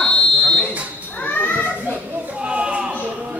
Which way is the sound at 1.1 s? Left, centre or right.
Left.